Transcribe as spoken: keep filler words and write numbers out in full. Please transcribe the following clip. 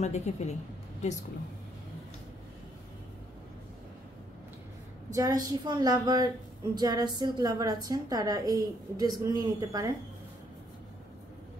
আমরা দেখে ফেলি ড্রেসগুলো। যারা শিফন লাভার, যারা সিল্ক লাভার আছেন তারা এই ড্রেসগুলো নিয়ে নিতে পারেন।